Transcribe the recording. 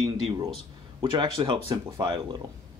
D&D rules, which will actually help simplify it a little.